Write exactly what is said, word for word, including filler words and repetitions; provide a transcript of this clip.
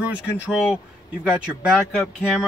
Cruise control, you've got your backup camera.